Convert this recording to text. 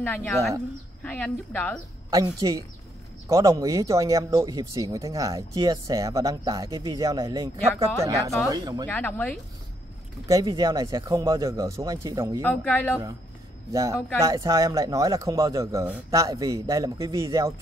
Là nhờ anh, hai anh giúp đỡ. Anh chị có đồng ý cho anh em đội hiệp sĩ Nguyễn Thanh Hải chia sẻ và đăng tải cái video này lên khắp các trang mạng xã hội? Dạ đồng ý. Cái video này sẽ không bao giờ gỡ xuống, anh chị đồng ý không? Ok luôn. Dạ. Okay. Tại sao em lại nói là không bao giờ gỡ? Tại vì đây là một cái video.